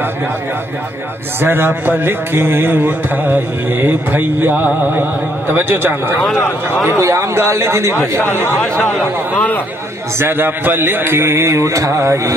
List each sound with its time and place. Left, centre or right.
1.4 s speech: right
6.9 s speech: right
8.8 s speech: left
10.1 s speech: right